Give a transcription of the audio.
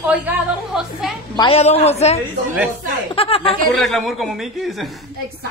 Oiga, don José. Vaya, don José. Le escurre el glamour como Mickey, dice. Exacto.